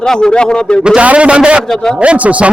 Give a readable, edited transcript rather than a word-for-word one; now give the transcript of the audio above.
ہو رہیا ہونا بالکل۔ وچار وٹاندرا اوہ۔